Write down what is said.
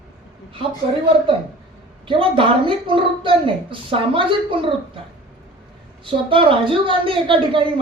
हा परिवर्तन केवळ धार्मिक पुनरुत्थान नाही, तर सामाजिक पुनरुत्थान. स्वतः राजीव गांधी एका ठिकाणी.